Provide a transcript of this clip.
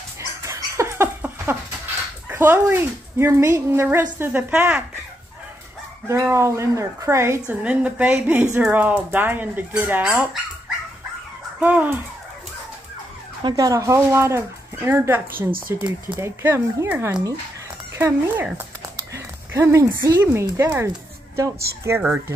Chloe, you're meeting the rest of the pack. They're all in their crates, and then the babies are all dying to get out. Oh, I got a whole lot of introductions to do today. Come here, honey. Come here. Come and see me. There, don't scare her to